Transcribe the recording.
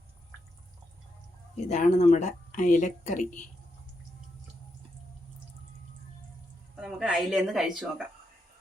ഇതാണ് നമ്മുടെ അയിലക്കറി. അപ്പോൾ നമുക്ക് അയിലയെന്ന് കഴിച്ചു നോക്കാം.